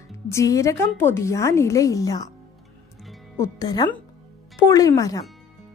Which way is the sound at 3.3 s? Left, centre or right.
Centre.